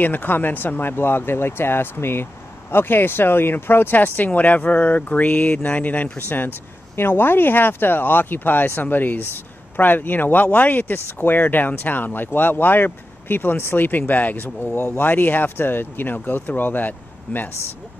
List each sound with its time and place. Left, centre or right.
0.0 s speech: left
6.1 s speech: left